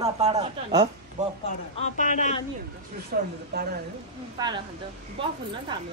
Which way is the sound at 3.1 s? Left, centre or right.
Right.